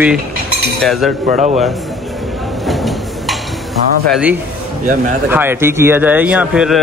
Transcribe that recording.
भी डेजर्ट पड़ा हुआ है। हाँ फैजी, यार मैं तो हाई टी किया जाए या फिर।